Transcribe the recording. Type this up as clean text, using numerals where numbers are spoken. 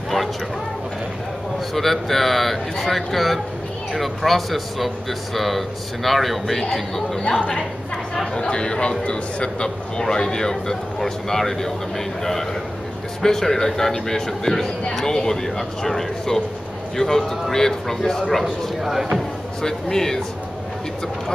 Virtual. So that it's like a process of this scenario making of the movie. Okay, you have to set up core idea of that personality of the main guy. Especially like animation, there is nobody actually. So you have to create from the scratch. So it means it's a